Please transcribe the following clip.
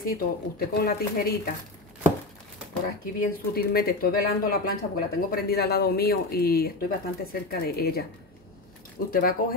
Usted con la tijerita, por aquí bien sutilmente, estoy velando la plancha porque la tengo prendida al lado mío y estoy bastante cerca de ella. Usted va a coger.